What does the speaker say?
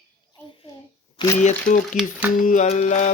তুই এত কিছু আল্লাহ।